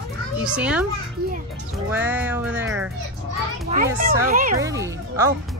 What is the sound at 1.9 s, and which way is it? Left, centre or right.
Speech, centre.